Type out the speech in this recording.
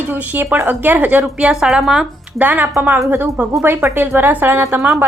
જોશીએ પણ 11,000 રૂપિયા શાળામાં દાન આપવામાં આવ્યું હતું. ભગુભાઈ પટેલ દ્વારા શાળાના તમામ.